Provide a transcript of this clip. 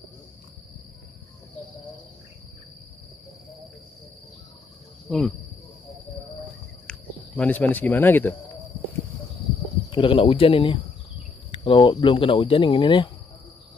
Manis-manis gimana gitu. Udah kena hujan ini. Kalau belum kena hujan yang ini nih.